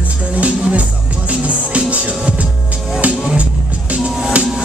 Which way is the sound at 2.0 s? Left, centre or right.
Right.